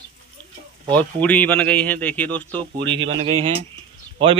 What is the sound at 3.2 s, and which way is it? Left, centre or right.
Speech, right.